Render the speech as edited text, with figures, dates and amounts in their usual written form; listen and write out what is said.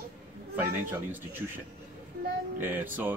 financial institution. So